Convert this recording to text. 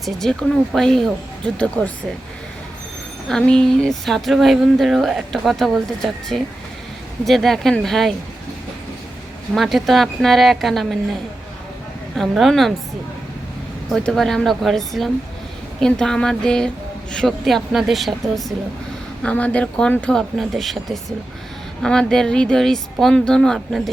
যে কোনো উপায়ই হোক যুদ্ধ করছে। আমি ছাত্র ভাই বোনদেরও একটা কথা বলতে চাচ্ছি যে দেখেন ভাই, মাঠে তো আপনারা একা নামেন নাই, আমরাও নামছি। হইতে পারে আমরা ঘরে ছিলাম, কিন্তু আমাদের শক্তি আপনাদের সাথেও ছিল, আমাদের কণ্ঠ আপনাদের সাথে ছিল, আমাদের হৃদয়ের স্পন্দনও আপনাদের।